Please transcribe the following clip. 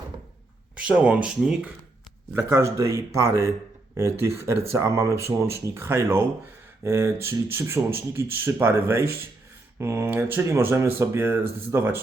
Przełącznik. Dla każdej pary tych RCA mamy przełącznik high-low, czyli trzy przełączniki, trzy pary wejść, czyli możemy sobie zdecydować,